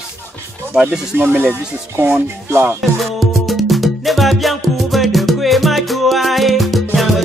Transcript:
But this is not millet, this is corn flour.